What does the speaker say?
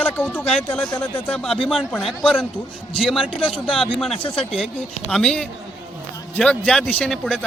त्याला कौतुक आहे, त्याला त्याला त्याचा अभिमान पण आहे. परंतु GMRTला सुद्धा अभिमान अशासाठी आहे की आम्ही जग ज्या दिशेने पुढे.